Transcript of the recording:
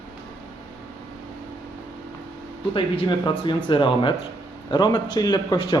Tutaj widzimy pracujący reometr. Reometr, czyli lepkościomierz.